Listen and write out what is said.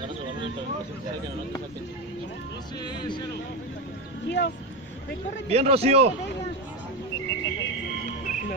Gio, Bien, Rocío.